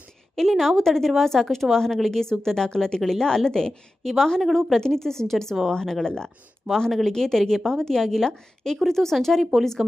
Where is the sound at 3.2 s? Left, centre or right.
Centre.